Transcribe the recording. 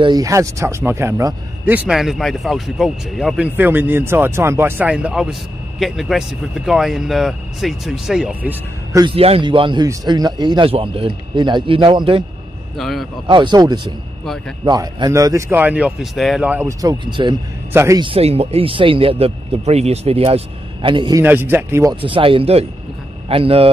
He has touched my camera. This man has made a false report to you. I've been filming the entire time by saying that I was getting aggressive with the guy in the C2C office, who's the only one he knows what I'm doing. You know what I'm doing? No. Oh, it's auditing. Right, okay. Right, and this guy in the office there, like I was talking to him, so he's seen the previous videos, and he knows exactly what to say and do. Okay. And